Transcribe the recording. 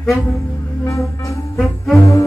(no speech)